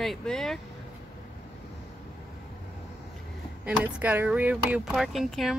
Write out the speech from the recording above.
Right there. And it's got a rear view parking camera.